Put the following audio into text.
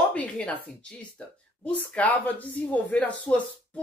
O homem renascentista buscava desenvolver as suas